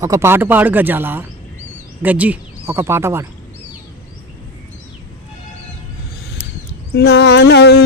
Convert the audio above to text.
ఒక పాట పాడు గజాల గజ్జి, ఒక పాట పాడు. నానవ్వు.